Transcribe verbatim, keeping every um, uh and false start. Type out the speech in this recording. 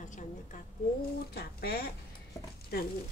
Rasanya kaku, capek, dan.